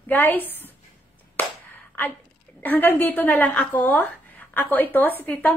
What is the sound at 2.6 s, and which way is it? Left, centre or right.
A woman's voice, left.